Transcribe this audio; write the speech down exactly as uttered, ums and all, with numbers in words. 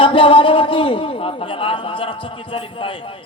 आपल्या वाड्यावरती. याला आणून जरा चुकीच झाली काय?